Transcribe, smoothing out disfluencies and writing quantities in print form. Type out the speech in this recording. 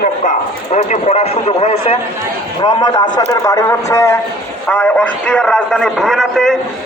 মক্কা বইটি পড়ার সুযোগ হয়েছে। মোহাম্মদ আসাদের বাড়ি হচ্ছে অস্ট্রিয়ার রাজধানী ভিয়েনাতে।